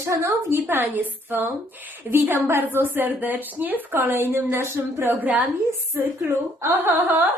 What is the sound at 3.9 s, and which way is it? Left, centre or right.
A woman's voice, right.